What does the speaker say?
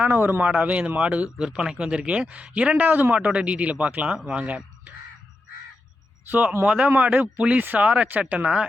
ஒரு மாடாகவே இந்த மாடு விற்பனைக்கு வந்திருக்கு. இரண்டாவது மாட்டோட டீட்டெயிலை பார்க்கலாம் வாங்க. ஸோ மொத மாடு புலி சார சட்டனா.